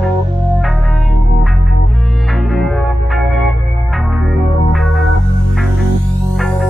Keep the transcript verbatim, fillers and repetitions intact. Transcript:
(no speech)